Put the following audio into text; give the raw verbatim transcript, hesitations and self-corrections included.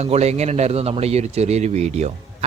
എങ്ങനെ ഉണ്ടായിരുന്നു നമ്മുടെ ഈ ഒരു ചെറിയൊരു വീഡിയോ?